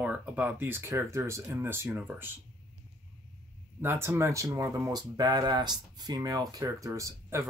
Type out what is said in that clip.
About these characters in this universe. Not to mention one of the most badass female characters ever.